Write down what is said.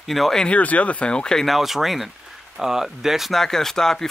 You know, and here's the other thing. Okay, now it's raining. That's not going to stop you.